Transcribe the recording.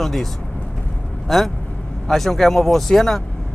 Disso? Hã? Acham que é uma boa cena?